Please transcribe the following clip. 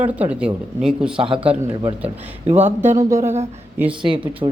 మాట్లాడతాడు దేవుడు, నీకు సహకారం నిలబడతాడు. ఈ వాగ్దానం ద్వారాగా యోసేపు.